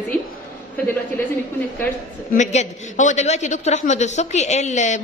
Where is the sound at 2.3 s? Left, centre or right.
Left.